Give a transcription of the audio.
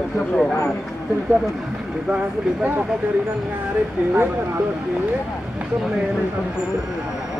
Sehat. Bebas aku bebas pokok kerinan ngarit dhewe, ngedol dhewe, semene.